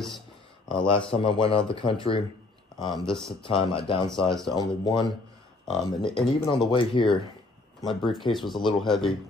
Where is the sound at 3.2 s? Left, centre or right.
Centre.